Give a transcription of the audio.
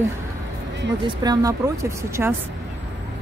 Вот здесь прямо напротив сейчас.